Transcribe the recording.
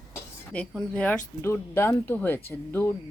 দেখুন ভিউয়ার্স, দুর্দান্ত হয়েছে।